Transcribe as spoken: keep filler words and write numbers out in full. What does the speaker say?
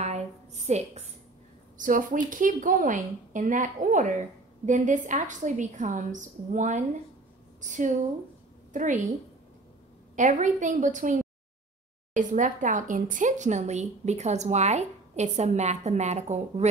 Five, six. So if we keep going in that order, then this actually becomes one, two, three. Everything between is left out intentionally because why? It's a mathematical rhythm.